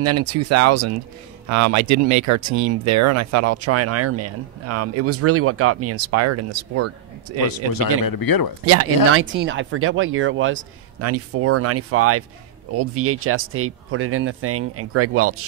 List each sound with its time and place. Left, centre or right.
0.0 s speech: right
7.7 s speech: left
8.6 s speech: right